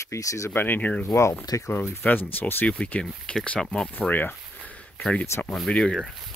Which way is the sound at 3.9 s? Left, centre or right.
Left.